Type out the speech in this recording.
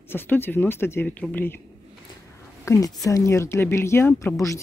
За 199 рублей. Кондиционер для белья.